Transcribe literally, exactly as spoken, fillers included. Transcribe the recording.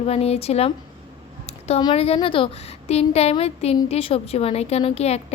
বানিয়েছিলাম। তো আমার জানো তো তিন টাইমে তিনটে সবজি বানাই, কেন কি একটা।